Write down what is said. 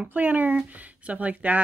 Planner, stuff like that.